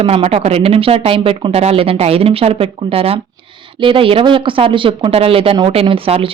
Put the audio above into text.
అనమాట. ఒక 2 నిమిషాలు టైం పెట్టుకుంటారా, లేదంటే 5 నిమిషాలు పెట్టుకుంటారా, లేదా 21 సార్లు చెప్పుకుంటారా, లేదా 108 సార్లు.